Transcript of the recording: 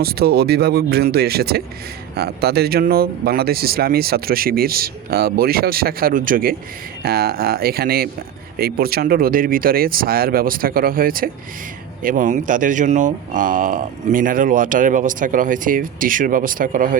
সমস্ত অভিভাবকবৃন্দ এসেছে, তাদের জন্য বাংলাদেশ ইসলামী ছাত্র শিবির বরিশাল শাখার উদ্যোগে এখানে এই প্রচণ্ড রোদের ভিতরে ছায়ার ব্যবস্থা করা হয়েছে এবং তাদের জন্য মিনারেল ওয়াটারের ব্যবস্থা করা হয়েছে, টিস্যুর ব্যবস্থা করা হয়েছে।